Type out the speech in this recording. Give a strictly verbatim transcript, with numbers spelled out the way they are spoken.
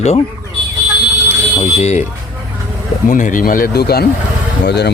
হয়েছে মুনহেরি মালের দোকান। ওদের।